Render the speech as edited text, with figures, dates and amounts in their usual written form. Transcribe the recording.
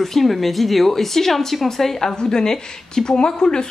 Je filme mes vidéos et si j'ai un petit conseil à vous donner qui pour moi coule de